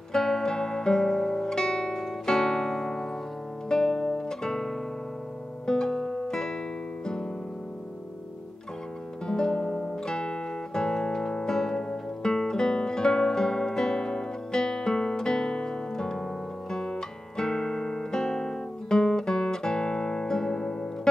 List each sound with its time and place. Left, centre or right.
0.1 s music: centre
9.3 s music: left
16.7 s guitar: centre